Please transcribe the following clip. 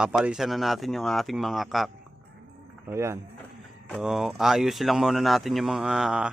Papalisan na natin yung ating mga kak. So yan. So ayusin lang muna natin yung mga